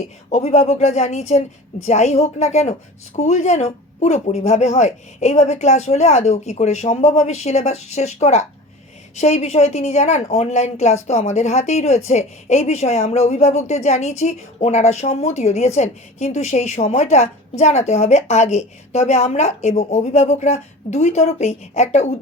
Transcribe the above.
অভিভাবকরা জানিয়েছেন, যাই হোক না কেন স্কুল যেন পুরোপুরিভাবে হয়। এইভাবে ক্লাস হলে আদৌ কী করে সম্ভব হবে সিলেবাস শেষ করা? সেই বিষয়ে তিনি জানান, অনলাইন ক্লাস তো আমাদের হাতেই রয়েছে। এই বিষয়ে আমরা অভিভাবকদের জানিয়েছি, ওনারা সম্মতিও দিয়েছেন, কিন্তু সেই সময়টা জানাতে হবে আগে। তবে আমরা এবং অভিভাবকরা দুই তরফেই একটা।